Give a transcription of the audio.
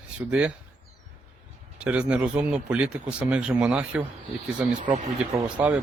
Сюди через нерозумну політику самих же монахів, які замість проповіді православ'я.